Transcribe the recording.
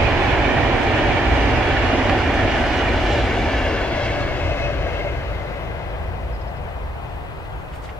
(no speech)